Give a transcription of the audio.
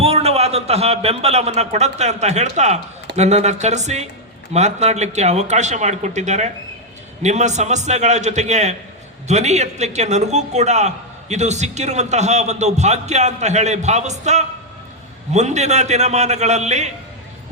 ಪೂರ್ಣವಾದಂತಹ ಬೆಂಬಲವನ್ನ ಕೊಡತ್ತೆ ಅಂತ ಹೇಳ್ತಾ ನನ್ನನ್ನು ಕರೆಸಿ ಮಾತನಾಡಲಿಕ್ಕೆ ಅವಕಾಶ ಮಾಡಿಕೊಟ್ಟಿದ್ದಾರೆ. ನಿಮ್ಮ ಸಮಸ್ಯೆಗಳ ಜೊತೆಗೆ ಧ್ವನಿ ಎತ್ತಲಿಕ್ಕೆ ನನಗೂ ಕೂಡ ಇದು ಸಿಕ್ಕಿರುವಂತಹ ಒಂದು ಭಾಗ್ಯ ಅಂತ ಹೇಳಿ ಭಾವಿಸ್ತಾ, ಮುಂದಿನ ದಿನಮಾನಗಳಲ್ಲಿ.